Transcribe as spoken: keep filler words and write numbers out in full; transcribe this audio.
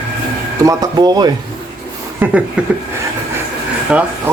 Tumatakbo ako eh. Ha? Ako.